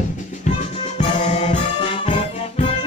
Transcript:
(no speech)